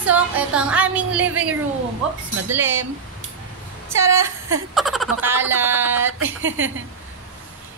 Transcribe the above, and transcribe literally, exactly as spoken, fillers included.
So, ito ang aming living room. Oops, madilim. Charot! Makalat.